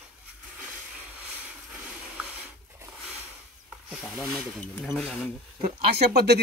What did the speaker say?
तर अशा पद्धती.